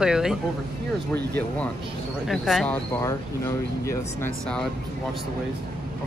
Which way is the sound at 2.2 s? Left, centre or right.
Centre.